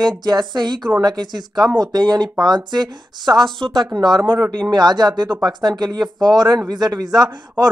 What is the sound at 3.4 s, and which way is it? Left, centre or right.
Speech, centre.